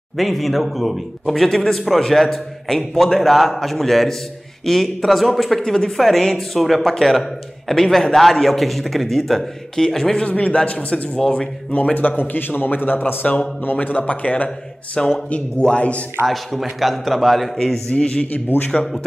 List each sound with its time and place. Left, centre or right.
0.2 s speech: centre
5.6 s a man's voice: centre
10.2 s speech: left
11.1 s a man's voice: centre
11.7 s a man's voice: left
13.7 s speech: left
15.0 s a man's voice: centre
15.6 s a man's voice: left
16.3 s speech: centre
17.8 s a man's voice: left